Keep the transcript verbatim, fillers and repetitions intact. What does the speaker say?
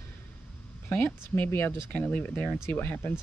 plants. Maybe I'll just kind of leave it there and see what happens.